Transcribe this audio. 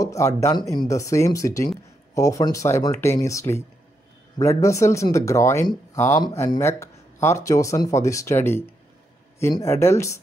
Both are done in the same sitting, often simultaneously. Blood vessels in the groin, arm and neck are chosen for this study. In adults,